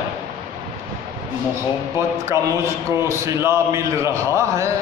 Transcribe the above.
मोहब्बत का मुझको सिला मिल रहा है।